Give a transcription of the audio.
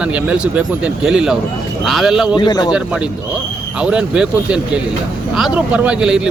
ನನಗೆ MLC ಬೇಕು ಅಂತ ಏನು ಕೇಳಿಲ್ಲ ಅವರು. ನಾವೆಲ್ಲ ಹೋಗಿ ಪ್ರೆಷರ್ ಮಾಡಿದ್ದು, ಅವ್ರೇನು ಬೇಕು ಅಂತ ಏನು ಕೇಳಿಲ್ಲ. ಆದರೂ ಪರವಾಗಿಲ್ಲ, ಇರಲಿ.